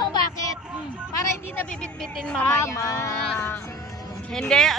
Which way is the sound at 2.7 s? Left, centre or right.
Left.